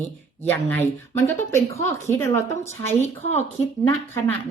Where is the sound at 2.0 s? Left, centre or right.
Centre.